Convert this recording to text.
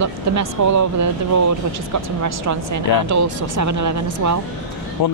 The mess hall over the road, which has got some restaurants in, and also 7-Eleven as well.